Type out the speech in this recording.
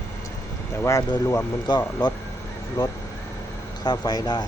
แต่ว่าโดยรวมมันก็ลดค่าไฟได้